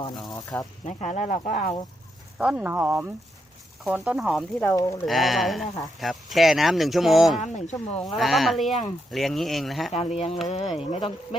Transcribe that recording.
อ๋อครับ นะคะ แล้วเราก็เอาต้นหอม โคนต้นหอมที่เราเหลือไว้นะคะ ครับ แช่น้ำ1 ชั่วโมง แช่น้ำ1 ชั่วโมงแล้วเราก็มาเรียง เรียงนี้เองนะฮะ การเรียงเลย ไม่ต้องไม่